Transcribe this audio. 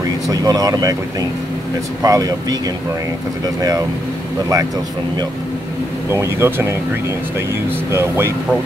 So you're going to automatically think it's probably a vegan brand because it doesn't have the lactose from milk. But when you go to the ingredients, they use the whey protein.